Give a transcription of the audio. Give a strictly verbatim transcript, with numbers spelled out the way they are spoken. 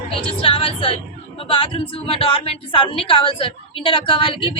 Teachers రావాలి sir. మా bathrooms, మా డార్మెంటరీస్ అన్నీ కావాలి సార్. ఇంటర్ అక్క వాళ్ళకి.